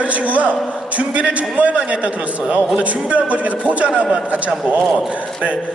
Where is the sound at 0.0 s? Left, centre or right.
Right.